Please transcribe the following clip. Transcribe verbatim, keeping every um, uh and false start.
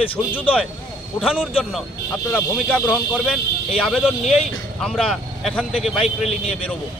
সূর্যোদয় উঠানোর জন্য আপনারা ভূমিকা গ্রহণ করবেন, এই আবেদন নিয়েই আমরা এখান থেকে বাইক র্যালি নিয়ে বেরোবো।